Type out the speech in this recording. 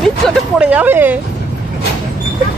চোখে পড়ে যাবে।